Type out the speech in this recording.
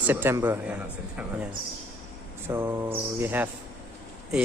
September. Yeah, not September. Yeah. So we have.